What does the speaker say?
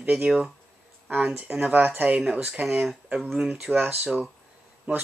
Video, and another time it was kind of a room tour, so most